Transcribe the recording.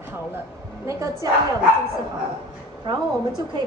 好了，那个酱料已经是好了，然后我们就可以。